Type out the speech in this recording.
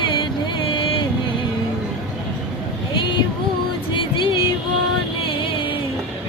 ঢেউ, এই বুঝি জীবনে।